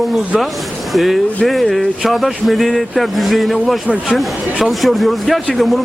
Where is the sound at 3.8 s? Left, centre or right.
Centre.